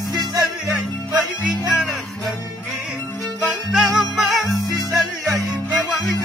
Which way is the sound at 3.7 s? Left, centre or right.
Centre.